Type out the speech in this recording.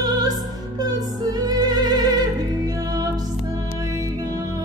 Kad sevi apstaigā.